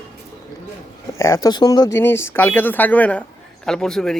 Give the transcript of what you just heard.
এত সুন্দর জিনিস কালকে তো থাকবে না, কাল পরশু বেরিয়ে।